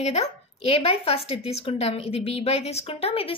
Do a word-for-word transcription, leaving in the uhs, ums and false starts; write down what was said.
కదా. ఏ by first ఇది తీసుకుంటాం, ఇది బి బై తీసుకుంటాం, ఇది.